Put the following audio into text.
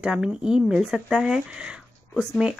Vitamin E मिल सकता है। उसमें।